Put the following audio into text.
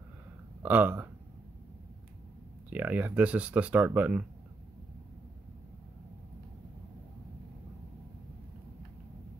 Yeah, this is the start button.